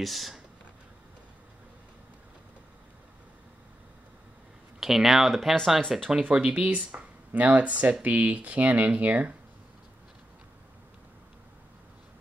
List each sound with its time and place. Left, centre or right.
0.0 s speech: centre
4.7 s speech: centre
6.3 s speech: right
6.9 s speech: right